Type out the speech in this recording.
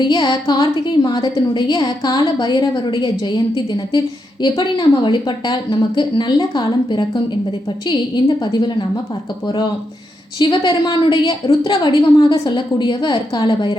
கார்த்திகை மாதத்தினுடைய கால பைரவருடைய ஜெயந்தி தினத்தில் எப்படி நாம் வழிபட்டால் நமக்கு நல்ல காலம் பிறக்கும் என்பதை பற்றி இந்த பதிவில் நாம் பார்க்க போகிறோம். சிவபெருமானுடைய ருத்ர வடிவமாக சொல்லக்கூடியவர் கால.